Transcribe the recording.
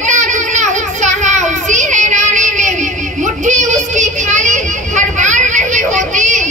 दुगना उत्साह उसी हैरानी में मुट्ठी उसकी खाली हर बार नहीं होती।